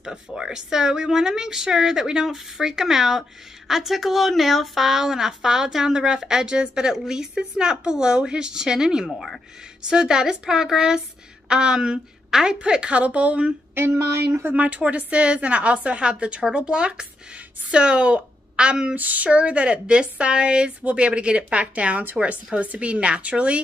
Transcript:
Before. So we want to make sure that we don't freak them out. I took a little nail file and I filed down the rough edges, but at least it's not below his chin anymore. So that is progress. I put cuttlebone in mine with my tortoises, and I also have the turtle blocks. So I'm sure that at this size, we'll be able to get it back down to where it's supposed to be naturally.